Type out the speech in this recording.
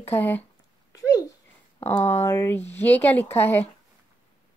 लिखा है? Tree. और ये क्या लिखा है?